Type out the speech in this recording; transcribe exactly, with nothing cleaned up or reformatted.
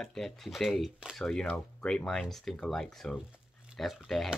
Got that today, so you know, great minds think alike. So that's what that happened.